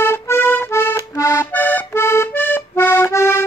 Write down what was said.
(no speech)